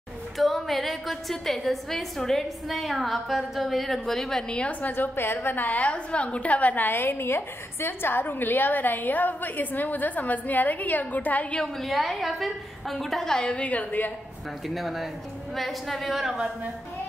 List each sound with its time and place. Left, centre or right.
0.4 s a woman's voice: centre
4.9 s a woman's voice: left
6.9 s a woman's voice: left
11.8 s a woman's voice: centre
13.4 s a woman's voice: left
14.7 s a woman's voice: centre